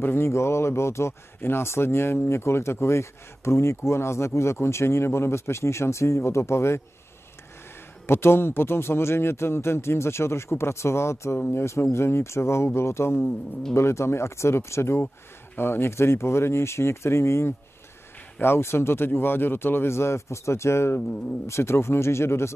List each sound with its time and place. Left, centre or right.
0.0 s speech: left
0.3 s speech: left
8.1 s speech: left
13.2 s speech: centre
13.7 s speech: left